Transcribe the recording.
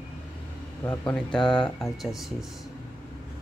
Va conectada al chasis.